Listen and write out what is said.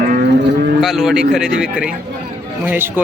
कालवडी खरेदी विक्री महेश.